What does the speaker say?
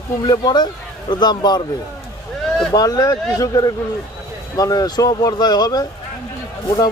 কমলে পরে দাম বাড়বে, বাড়লে কৃষকের একটু মানে সমপর্যায় হবে। মোটামুটি।